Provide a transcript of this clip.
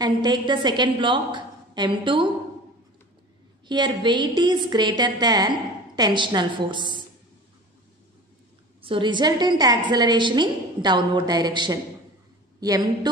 And take the second block M2. Here weight is greater than tensional force. So resultant acceleration in downward direction. M2.